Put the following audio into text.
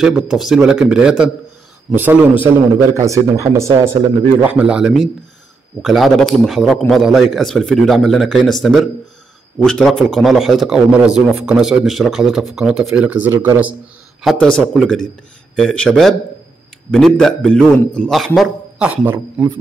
شيء بالتفصيل، ولكن بداية نصلي ونسلم ونبارك على سيدنا محمد صلى الله عليه وسلم نبي الرحمة للعالمين. وكالعادة بطلب من حضراتكم وضع لايك أسفل الفيديو دعما لنا كي نستمر، واشتراك في القناة لو حضرتك أول مرة تزورنا في القناة، يسعدني اشتراك حضرتك في القناة وتفعيلك لزر الجرس حتى يصلك كل جديد. شباب، بنبدأ باللون الأحمر. أحمر.